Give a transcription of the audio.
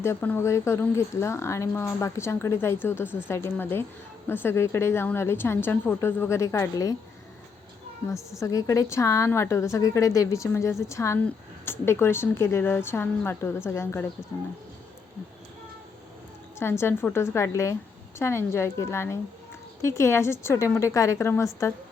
उद्यापन वगैरे करून घेतलं आणि मग बाकीच्यांकडे जायचं होतं सोसायटीमध्ये. मग सगळीकडे जाऊन आले, छान छान फोटोज वगैरे काढले. मस्त सगळीकडे छान वाटत होतं. सगळीकडे देवीचे म्हणजे असं छान डेकोरेशन केलेलं, छान वाटत होतं सगळ्यांकडे पासून. छान छान फोटोज काढले, छान एन्जॉय केला. आणि ठीक आहे, असेच छोटे मोठे कार्यक्रम असतात.